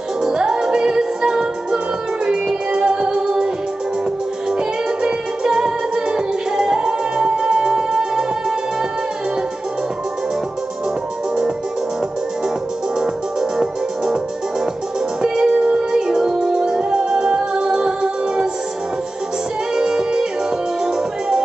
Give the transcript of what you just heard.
Love is not for real if it doesn't hurt. Fill your lungs, say your prayers.